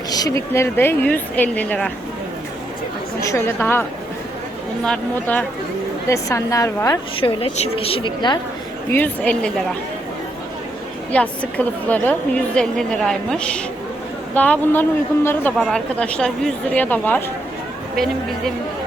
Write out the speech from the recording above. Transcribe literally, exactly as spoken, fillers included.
Kişilikleri de yüz elli lira. Bakın şöyle daha bunlar moda desenler var. Şöyle çift kişilikler yüz elli lira. Yastık kılıfları yüz elli liraymış. Daha bunların uygunları da var arkadaşlar. yüz liraya da var. Benim bildiğim.